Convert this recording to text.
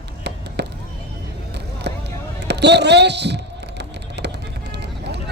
तो रोष.